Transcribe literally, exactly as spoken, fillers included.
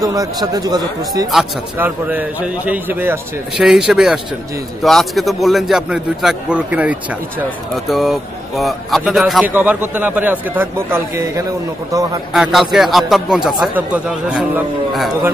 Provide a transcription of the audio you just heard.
ওনার সাথে যোগাযোগ করছি। আচ্ছা আচ্ছা। তারপরে সেই সেই হিসেবে আসছে। সেই হিসেবে আসছেন। জি জি। তো আজকে তো বললেন যে আপনার দুই ট্রাক গরু কেনার ইচ্ছা। ইচ্ছা আছে। তো আপনাদের আজকে কভার করতে না পারে আজকে থাকবো, কালকে এখানে অন্য কোথাও হাট। হ্যাঁ, কালকে আফতাবগঞ্জ আছে। আফতাবগঞ্জ আছে শুনলাম। হ্যাঁ। ওখানে।